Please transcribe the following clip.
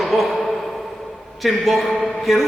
Чим Бог керує.